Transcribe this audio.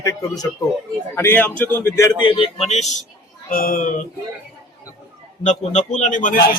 करू शकतो. आणि हे आमचे दोन विद्यार्थी आहेत, एक मनीष, नकुल आणि मनीष.